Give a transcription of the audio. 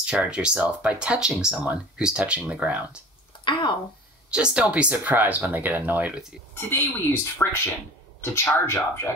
Charge yourself by touching someone who's touching the ground. Ow. Just don't be surprised when they get annoyed with you. Today we used friction to charge objects.